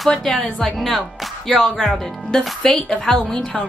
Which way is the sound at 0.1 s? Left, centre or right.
Centre.